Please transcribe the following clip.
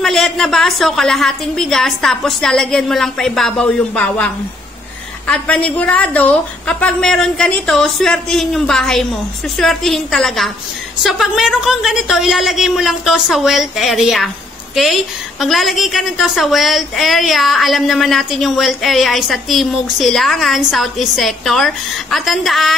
Maliit na baso, kalahating bigas, tapos lalagyan mo lang paibabaw yung bawang. At panigurado, kapag meron ka nito, swertihin yung bahay mo. Suswertihin talaga. So, pag meron kang ganito, ilalagay mo lang to sa wealth area. Okay? Maglalagay ka nito sa wealth area. Alam naman natin yung wealth area ay sa Timog Silangan, Southeast Sector. At tandaan,